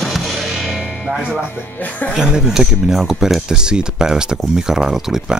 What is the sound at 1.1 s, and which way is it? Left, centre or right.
Speech, centre.